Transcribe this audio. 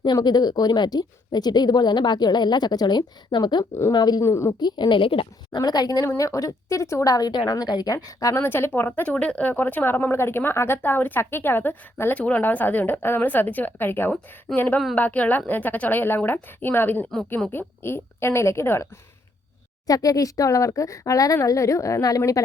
നമുക്കിത് കോരി മാറ്റി വെച്ചിട്ട് ഇതുപോലെ തന്നെ ബാക്കിയുള്ള എല്ലാ ചക്കച്ചുളയും നമുക്ക് മാവിൽ മുക്കി എണ്ണയിലേക്ക് ഇടാം. നമ്മൾ കഴിക്കുന്നതിന് മുന്നേ ഒരു ഇത്തിരി ചൂടാറിയിട്ട് വേണം ഒന്ന് കഴിക്കാൻ. കാരണം എന്ന് വെച്ചാൽ പുറത്തെ ചൂട് കുറച്ച് മാറുമ്പോൾ നമ്മൾ കഴിക്കുമ്പോൾ അകത്ത് ആ ഒരു ചക്കയ്ക്കകത്ത് നല്ല ചൂടുണ്ടാകാൻ സാധ്യതയുണ്ട്. അത് നമ്മൾ ശ്രദ്ധിച്ച് കഴിക്കാവും. ഞാനിപ്പം ബാക്കിയുള്ള ചക്കച്ചുളയും എല്ലാം കൂടെ ഈ മാവിൽ മുക്കി മുക്കി ഈ എണ്ണയിലേക്ക് ഇടുകയാണ്. ചക്കയൊക്കെ ഇഷ്ടമുള്ളവർക്ക് വളരെ നല്ലൊരു 4 മണി.